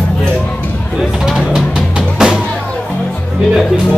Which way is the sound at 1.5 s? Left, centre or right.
Centre.